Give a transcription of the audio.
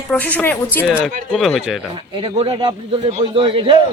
প্রশাসনের উচিত। কবে হয়েছে এটা? এটা গোটাটা আপনি ধরে পর্যন্ত হয়ে গেছে।